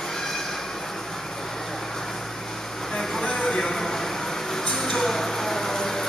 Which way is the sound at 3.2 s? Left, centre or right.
Left.